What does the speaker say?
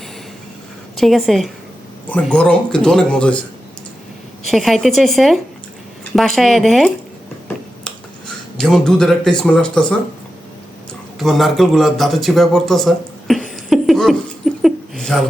ঠিক আছে। অনেক গরম কিন্তু অনেক মজা হয়েছে। সে খাইতে চাইছে বাসায় দেহে। যেমন দুধের একটা স্মেল আসতেছে, তোমার নারকেলগুলা দাঁতে চিপায় পড়তেছে। ঝাল।